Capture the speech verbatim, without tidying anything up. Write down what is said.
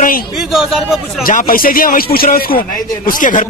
नहीं। फिर दो हजार रुपये पूछ रहा हूँ। जहाँ पैसे दिए वहीं पूछ रहा हूँ उसको, उसके घर।